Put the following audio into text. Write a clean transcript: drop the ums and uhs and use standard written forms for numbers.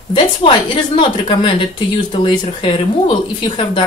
That's why it is not recommended to use the laser hair removal if you have dark